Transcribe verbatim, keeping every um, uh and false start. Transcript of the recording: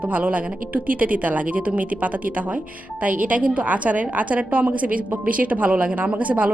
ভালো লাগে না, একটু তিতে তিতা লাগে, যেহেতু মেথি পাতা তিতা হয়। তাই এটা কিন্তু আচারের আচারেরটাও আমার কাছে বেশি একটা ভালো লাগে না, আমার কাছে ভালো।